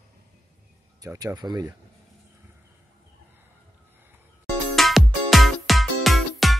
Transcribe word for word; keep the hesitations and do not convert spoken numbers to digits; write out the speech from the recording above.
Tchau, tchau, família.